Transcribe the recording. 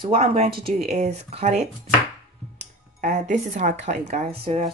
So what I'm going to do is cut it. This is how I cut it, guys. So I